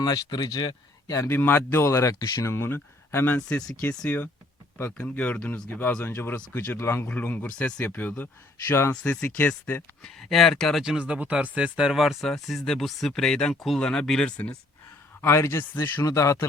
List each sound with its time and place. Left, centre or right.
0.0 s speech: left
1.1 s speech: left
2.1 s speech: left
2.4 s speech: left
10.0 s speech: centre
10.8 s speech: centre
15.2 s speech: left
15.7 s speech: left
16.0 s speech: left